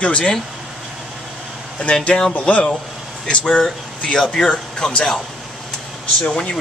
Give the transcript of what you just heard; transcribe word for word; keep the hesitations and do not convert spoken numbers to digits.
Goes in, and then down below is where the uh, beer comes out. So when you